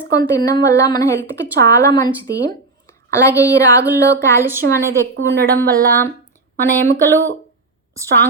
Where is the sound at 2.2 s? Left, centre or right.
Centre.